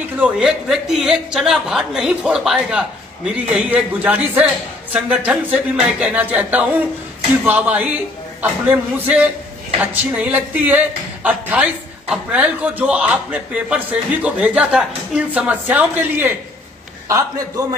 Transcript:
Kilo एक व्यक्ति एक चना भात नहीं फोड़ पाएगा। मेरी यही एक गुजारिश है, संगठन से भी मैं कहना चाहता हूं कि वाहवाही अपने मुंह से अच्छी नहीं लगती है। 28 अप्रैल को जो आपने पेपर सेबी को भेजा था इन समस्याओं के लिए, आपने 2 महीने।